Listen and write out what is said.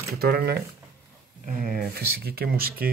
Και τώρα είναι φυσική και μουσική.